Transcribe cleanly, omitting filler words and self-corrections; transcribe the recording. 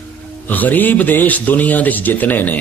غریب دیش دنیا دے جتنے نیں۔